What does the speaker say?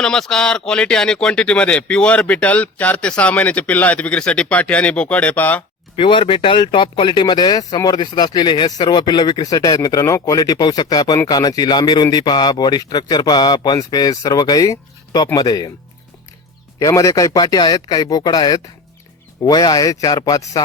नमस्कार. क्वालिटी आणि क्वांटिटी मध्ये प्युअर बिटल 4 ते 6 महिन्याचे पिल्ला आहेत विक्रीसाठी. पाठी आणि बोकड आहे पहा. Pure beetle top quality मध्ये समोर दिसत असलेले हे सर्व पिल्ल विक्रीसाठी आहेत मित्रांनो. क्वालिटी पाहू शकता आपण, कानाची लांबी रुंदी पहा, बॉडी स्ट्रक्चर पहा, पंच फेस सर्व काही टॉप मध्ये आहे. यामध्ये काही पाटी आहेत, काही बोकड आहेत. वय आहे 4, 5, 6.